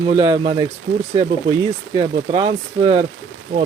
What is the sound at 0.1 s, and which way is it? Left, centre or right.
Speech, centre.